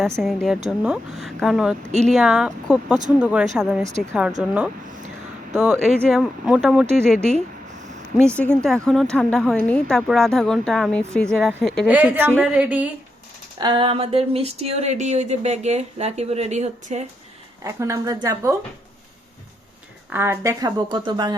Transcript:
আছেন ইলিয়ার জন্য, কারণ ইলিয়া খুব পছন্দ করে সাদা মিষ্টি খাওয়ার জন্য। তো এই যে মোটামুটি রেডি, মিষ্টি কিন্তু এখনও ঠান্ডা হয়নি। তারপর আধা ঘন্টা আমি ফ্রিজে রেখেছি। আমরা রেডি, আমাদের মিষ্টিও রেডি, ওই যে ব্যাগে রাকিবও রেডি হচ্ছে। এখন আমরা যাব আর দেখাবো কত বাঙালি।